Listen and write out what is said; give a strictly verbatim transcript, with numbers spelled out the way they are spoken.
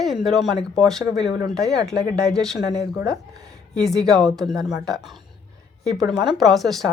ఇందులో మనకి పోషక విలువలు ఉంటాయి, అట్లాగే డైజెషన్ అనేది కూడా ఈజీగా అవుతుందన్నమాట. ఇప్పుడు మనం ప్రాసెస్ స్టార్ట్.